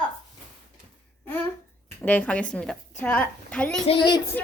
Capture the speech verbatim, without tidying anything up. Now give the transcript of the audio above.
응. 네, 가겠습니다. 자, 달리기.